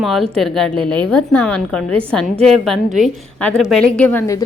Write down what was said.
Mall ತಿರ್ಗಾಡಲಿಲ್ಲ. ಇವತ್ತು ನಾವು ಅಂದ್ಕೊಂಡ್ವಿ, ಸಂಜೆ ಬಂದ್ವಿ, ಆದರೆ ಬೆಳಿಗ್ಗೆ ಬಂದಿದ್ರೆ.